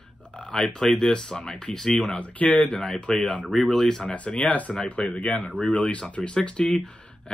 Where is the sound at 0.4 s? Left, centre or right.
Left.